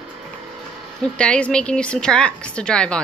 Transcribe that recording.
Look, Daddy's making you some tracks to drive on.